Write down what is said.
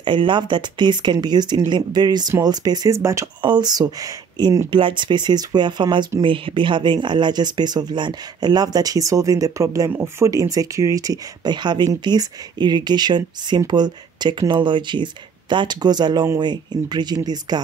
I love that this can be used in very small spaces, but also in large spaces where farmers may be having a larger space of land. I love that he's solving the problem of food insecurity by having these irrigation simple technologies. That goes a long way in bridging this gap.